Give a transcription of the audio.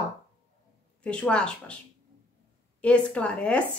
Fecho aspas. Esclarece.